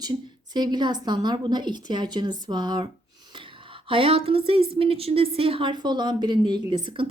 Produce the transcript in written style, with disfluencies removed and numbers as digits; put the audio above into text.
Sevgili aslanlar, buna ihtiyacınız var. Hayatınızda ismin içinde S harfi olan birine ilgili sıkıntı.